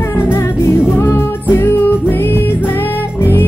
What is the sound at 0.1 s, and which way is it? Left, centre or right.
Music, left.